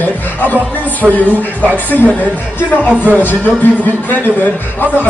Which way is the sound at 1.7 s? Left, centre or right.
Left.